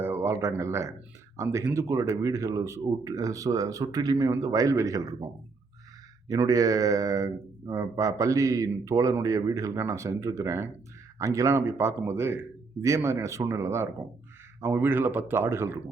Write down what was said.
வாழ்கிறாங்கல்ல, அந்த ஹிந்துக்களோட வீடுகள் சுற்றிலுமே வந்து வயல்வெளிகள் இருக்கும். என்னுடைய பள்ளி தோழனுடைய வீடுகளுக்கு நான் சென்றிருக்கிறேன். அங்கெல்லாம் நான் போய் பார்க்கும்போது இதே மாதிரியான சூழ்நிலை தான் இருக்கும். அவங்க வீடுகளில் 10 ஆடுகள் இருக்கும்.